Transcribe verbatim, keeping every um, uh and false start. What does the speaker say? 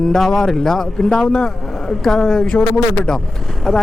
ഉണ്ടാവാറില്ല. ഉണ്ടാവുന്ന ഷോറൂമുകളുണ്ട് കേട്ടോ. അത്.